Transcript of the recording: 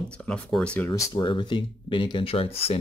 And of course, you'll restore everything. Then you can try to send.